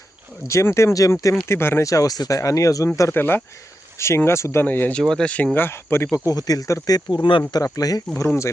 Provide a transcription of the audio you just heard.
जेमतेम जेमतेम ती भरण्याच्या अवस्थेत आहे आणि अजून तर त्याला शेंगासुद्धा नाही आहे. जेव्हा त्या शेंगा परिपक्व होतील तर ते पूर्ण अंतर आपलं हे भरून जाईल.